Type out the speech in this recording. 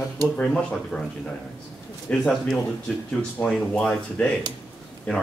Have to look very much like Lagrangian dynamics. It just has to be able to explain why today, in our